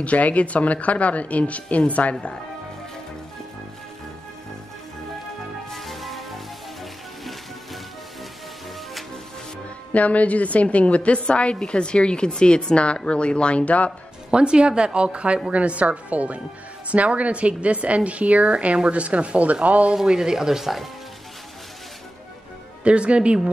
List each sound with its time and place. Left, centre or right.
0.0 s speech: left
5.7 s music: centre
9.9 s a woman's voice: left
14.3 s a woman's voice: right
20.1 s speech: centre
22.8 s speech: right